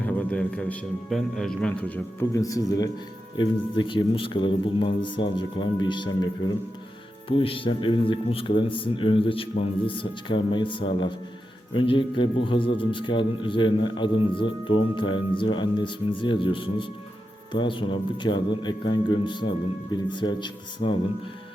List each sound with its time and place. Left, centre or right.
0.0 s a man's voice: centre
2.3 s a man's voice: centre